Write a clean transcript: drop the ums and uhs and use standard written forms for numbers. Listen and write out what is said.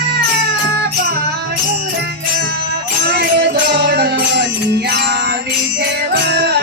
पांडुरंगा. पाय जोडोनिया विटेवर.